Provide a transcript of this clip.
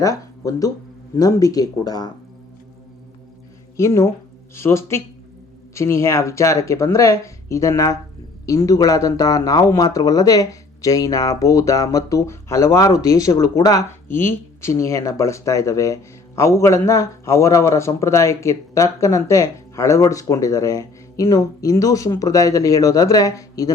ಒಂದು ನಂಬಿಕೆ ಕೂಡ. ಇನ್ನು ಸ್ವಸ್ತಿಕ್ ಚಿಹ್ನೆಯ ವಿಚಾರಕ್ಕೆ ಬಂದರೆ, ಇದನ್ನು ಹಿಂದೂಗಳಾದಂತಹ ನಾವು ಮಾತ್ರವಲ್ಲದೆ ಜೈನ, ಬೌದ್ಧ ಮತ್ತು ಹಲವಾರು ದೇಶಗಳು ಕೂಡ ಈ ಚಿಹ್ನೆಯನ್ನು ಬಳಸ್ತಾ ಇದ್ದಾವೆ. ಅವುಗಳನ್ನು ಅವರವರ ಸಂಪ್ರದಾಯಕ್ಕೆ ತಕ್ಕನಂತೆ ಅಳವಡಿಸ್ಕೊಂಡಿದ್ದಾರೆ. ಇನ್ನು ಹಿಂದೂ ಸಂಪ್ರದಾಯದಲ್ಲಿ ಹೇಳೋದಾದರೆ ಇದನ್ನು.